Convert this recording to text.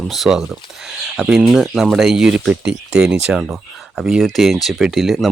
സ്വാഗതം. അപ്പോൾ ഇന്ന് നമ്മുടെ ഈ ഒരു പെട്ടി തേനീച്ച കണ്ടോ. അപ്പോൾ ഈ ഒരു തേനീച്ച പെട്ടിയിൽ